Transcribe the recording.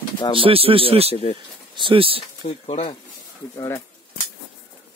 Switch, switch, switch. Switch. Switch kore. Switch ore.